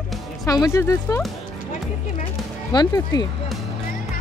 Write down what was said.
How much is this for? 150, ma'am. 150.